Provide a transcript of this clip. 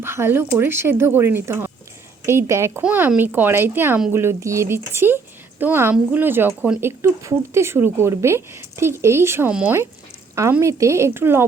ভালো করে সেদ্ধ করে নিতে হবে। এই দেখো, আমি কড়াইতে আমগুলো দিয়ে দিচ্ছি। তো আমগুলো যখন একটু ফুটতে শুরু করবে, ঠিক এই সময় আমেতে একটু লবণ।